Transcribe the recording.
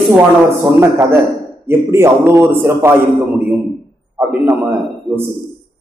இயேசுவானவர் சொன்ன கதை எப்படி அவ்வளோ ஒரு சிறப்பாக இருக்க முடியும் அப்படின்னு நம்ம யோசிக்கணும்.